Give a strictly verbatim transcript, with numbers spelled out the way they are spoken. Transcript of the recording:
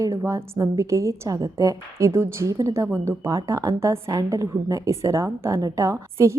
ಹೇಳುವ ನಂಬಿಕೆ ಹೆಚ್ಚಾಗತ್ತೆ. ಇದು ಜೀವನದ ಒಂದು ಪಾಠ ಅಂತ ಸ್ಯಾಂಡಲ್ವುಡ್ನ ಹೆಸರಾಂತ ನಟ ಸಿಹಿ.